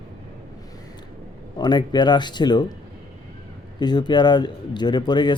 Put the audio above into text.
অনেক পেয়ারা আসছিল, কিছু পেয়ারা ঝরে পড়ে গেছে।